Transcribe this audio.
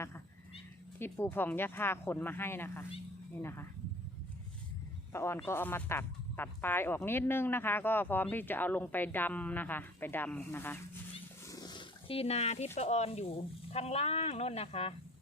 นะคะ ที่ปูผ่องยะพาขนมาให้นะคะ นี่นะคะ ป้าออนก็เอามาตัดปลายออกนิดนึงนะคะ ก็พร้อมที่จะเอาลงไปดำนะคะ ไปดำนะคะ ที่นาที่ป้าออนอยู่ข้างล่างโน่นนะคะ